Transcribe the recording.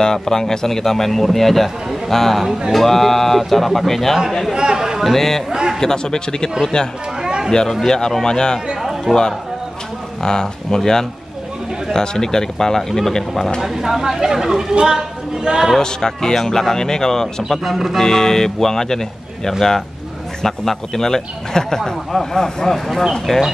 Perang esen kita main murni aja. Nah, buat cara pakainya ini kita sobek sedikit perutnya biar dia aromanya keluar. Nah, kemudian kita sindik dari kepala, ini bagian kepala. Terus kaki yang belakang ini kalau sempat dibuang aja nih biar nggak nakut-nakutin lele. Oke.